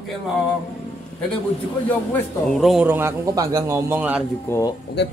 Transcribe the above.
Kelong. Dene bojoku ya wis to. Urung-urung aku kok panggah ngomong lah arep njukuk. Oke.